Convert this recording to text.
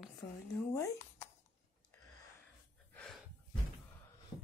Find a way.